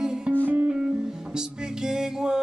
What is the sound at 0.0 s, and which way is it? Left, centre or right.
Music, centre.